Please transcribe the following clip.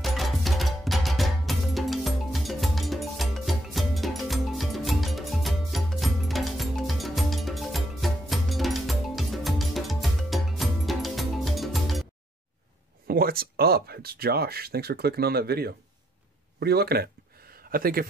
What's up? It's Josh. Thanks for clicking on that video. What are you looking at? I think if